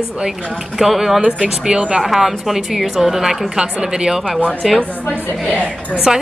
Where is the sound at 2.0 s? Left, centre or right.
Centre.